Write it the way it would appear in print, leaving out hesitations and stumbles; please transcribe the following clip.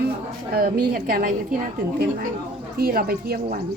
มีเหตุการณ์อะไรที่น่าตื่นเต้นบ้างที่เราไปเที่ยวเมื่อวานนี้?